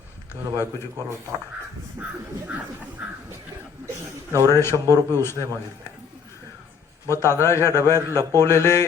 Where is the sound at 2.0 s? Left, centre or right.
Right.